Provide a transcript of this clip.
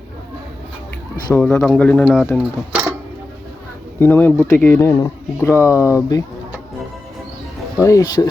So, tatanggalin na natin to. Tingnan mo yung butiki na yun, no? Grabe. Ay,